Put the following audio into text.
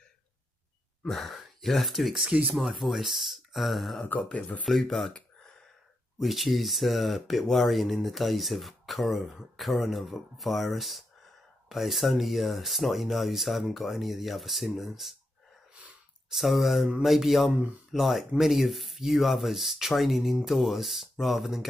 You'll have to excuse my voice. I've got a bit of a flu bug, which is a bit worrying in the days of coronavirus. But it's only a snotty nose. I haven't got any of the other symptoms. So maybe I'm like many of you others, training indoors rather than